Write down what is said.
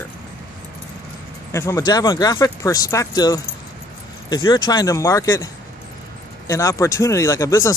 And from a demographic perspective, if you're trying to market an opportunity like a business